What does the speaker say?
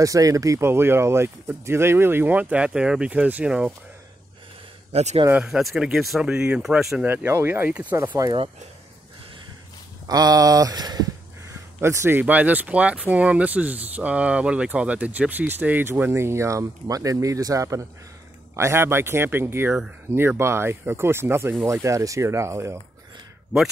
Was saying to people, you know, like, do they really want that there? Because, you know, that's gonna give somebody the impression that, oh yeah, you can set a fire up. Let's see, by this platform, this is, what do they call that? The gypsy stage when the mutton and meat is happening. I have my camping gear nearby. Of course, nothing like that is here now, you know. Much